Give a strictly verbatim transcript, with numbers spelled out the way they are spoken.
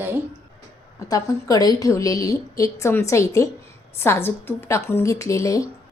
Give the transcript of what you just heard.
आता आपण कढई ठेवलेली, एक चमचा इथे साजूक तूप टाकून घेतलेलं आहे.